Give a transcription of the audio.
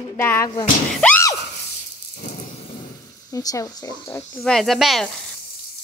Da água. Gente, vai, Isabela.